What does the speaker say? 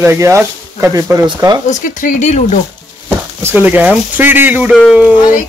रह गया आज का पेपर है उसका, उसकी 3D ludo, उसको लेके आए हम 3D ludo.